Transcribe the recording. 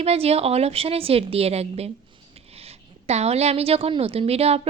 বাজিয়ে অল অপশনে সেট দিয়ে রাখবে। তাহলে আমি যখন নতুন ভিডিও আপলোড